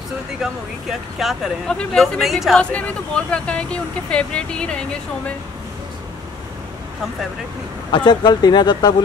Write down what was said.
खूबसूरती कम होगी, क्या क्या करें? और फिर वैसे भी बिग बॉस ने भी तो बोल रखा है कि उनके फेवरेट ही रहेंगे शो में। हम फेवरेट नहीं। अच्छा, कल टीना दत्ता बोले।